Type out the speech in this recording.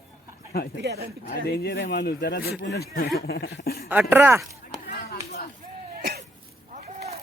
हा डेंजर आहे माणूस, जरा जपून. 18.